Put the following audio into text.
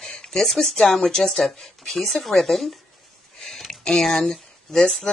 This was done with just a piece of ribbon and this little